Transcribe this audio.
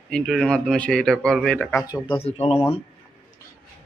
ইন্টারভিউর মাধ্যমে সে এটা করবে। এটা কাজ চলতেছে, চলমান।